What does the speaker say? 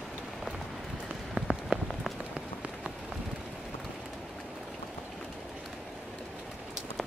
(no speech)